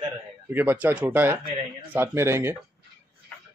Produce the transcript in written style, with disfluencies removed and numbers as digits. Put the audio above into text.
क्योंकि बच्चा छोटा है, साथ में रहेंगे।